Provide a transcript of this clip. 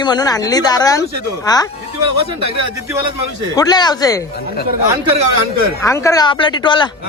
म्हणून आणली दारण. हा. जिद्दीवाला वसंत ठाकरे, जिद्दीवालाच माणूस आहे. कुठल्या गावचे? अनकर गाव, अनकर. अंकर गाव आपला टिटवाला.